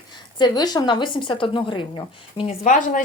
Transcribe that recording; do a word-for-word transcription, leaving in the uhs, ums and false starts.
Це вийшов на вісімдесят одну гривню. Мені зважила.